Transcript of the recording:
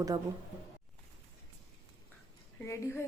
দাবো। Ready হয়ে।